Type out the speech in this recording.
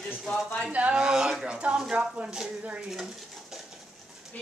Disqualified? No, I dropped Tom dropped one too. They're even.